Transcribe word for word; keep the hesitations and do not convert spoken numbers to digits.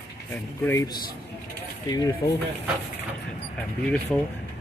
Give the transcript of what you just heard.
And grapes, beautiful and beautiful.